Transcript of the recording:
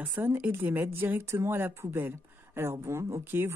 Personne et de les mettre directement à la poubelle. Alors bon, ok,